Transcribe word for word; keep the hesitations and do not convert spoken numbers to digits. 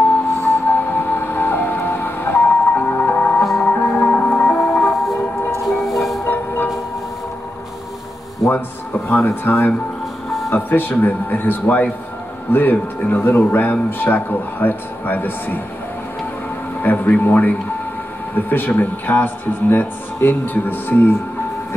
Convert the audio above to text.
Once upon a time, a fisherman and his wife lived in a little ramshackle hut by the sea. Every morning, the fisherman cast his nets into the sea.